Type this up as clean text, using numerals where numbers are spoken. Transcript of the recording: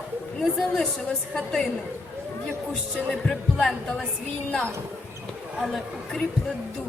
Не залишилось хатини, в яку ще не припленталась війна, але укріпли дух.